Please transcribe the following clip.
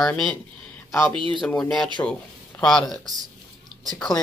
I'll be using more natural products to cleanse.